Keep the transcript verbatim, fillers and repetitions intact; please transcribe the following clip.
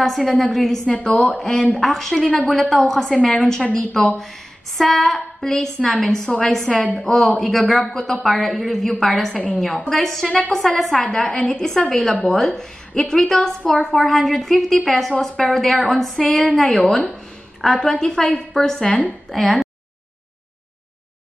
Sila nag-release nito and actually nagulat ako kasi meron siya dito sa place namin. So I said, oh, igagrab ko to para i-review para sa inyo. So guys, chinek ko sa Lazada and it is available. It retails for four hundred fifty pesos pero they are on sale ngayon. Uh, twenty-five percent. Ayan.